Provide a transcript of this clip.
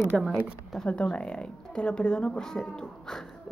Pizza Mike, te falta una E ahí. Te lo perdono por ser tú.